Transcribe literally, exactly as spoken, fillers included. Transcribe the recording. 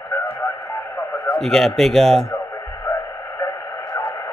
You get a bigger.